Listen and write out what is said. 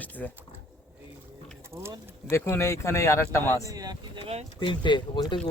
দেখুন এইখানে আর একটা মাছ, তিনটে।